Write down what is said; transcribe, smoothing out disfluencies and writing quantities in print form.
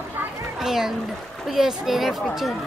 And we're gonna stay there for 2